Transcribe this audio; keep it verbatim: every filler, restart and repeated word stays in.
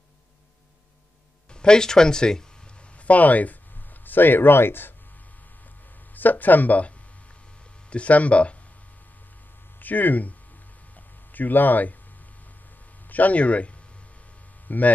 Page twenty. Five. Say it right. September, December, June, July, January, May.